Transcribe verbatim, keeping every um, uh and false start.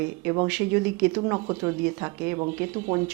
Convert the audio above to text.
এবং সে যদি কেতুর নক্ষত্র দিয়ে থাকে এবং কেতু পঞ্চ।